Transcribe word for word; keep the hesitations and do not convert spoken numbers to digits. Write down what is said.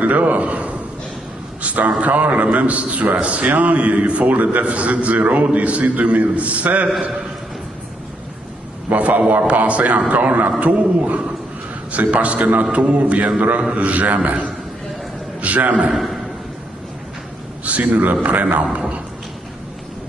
Là, c'est encore la même situation. Il faut le déficit zéro d'ici deux mille dix-sept. Il va falloir passer encore notre tour. C'est parce que notre tour viendra jamais. Jamais. Si nous ne le prenons pas.